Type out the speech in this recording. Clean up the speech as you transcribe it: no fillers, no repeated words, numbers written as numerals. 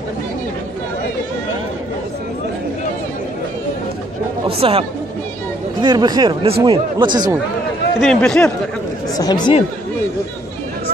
بصحة كدير بخير ولا زوين؟ والله تزوين. كديرين بخير؟ صحة مزيان.